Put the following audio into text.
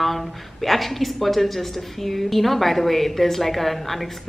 We actually spotted just a few. You know, by the way, there's like an unexplored